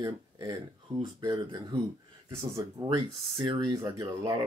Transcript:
And who's better than who. This is a great series. I get a lot of